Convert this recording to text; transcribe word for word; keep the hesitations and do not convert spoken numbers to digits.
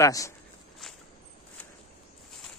Tas.